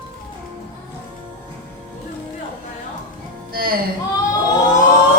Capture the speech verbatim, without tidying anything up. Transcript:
오늘 무대 없나요? 네.